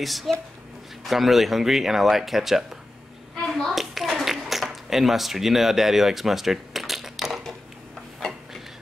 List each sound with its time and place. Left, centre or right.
0.0 s speech: centre
3.5 s clapping: centre